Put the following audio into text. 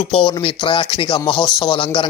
పౌర్ణమి త్రయాక్షణిక మహోత్సవాలు అంగరంగ.